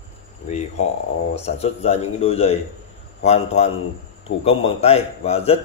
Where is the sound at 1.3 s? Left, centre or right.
Left.